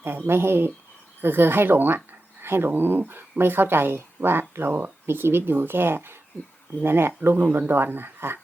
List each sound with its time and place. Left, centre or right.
0.3 s speech: right
2.4 s a sound: right
2.6 s speech: right
7.2 s speech: right